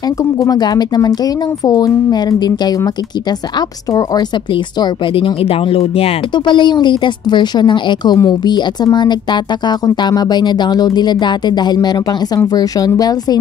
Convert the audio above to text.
And kung gumagamit naman kayo ng phone, meron din kayo makikita sa App Store or sa Play Store. Pwede nyong i-download yan. Ito pala yung latest version ng Ecomobi, at sa mga nagtataka kung tama ba yung na-download nila dati dahil meron pang isang version, well, same.